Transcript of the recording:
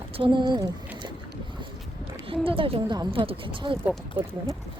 저는 한두 달 정도 안 봐도 괜찮을 것 같거든요.